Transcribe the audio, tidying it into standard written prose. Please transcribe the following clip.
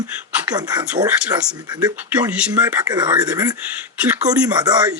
국경 단속을 하지 않습니다. 근데 국경을 20마일 밖에 나가게 되면 길거리마다.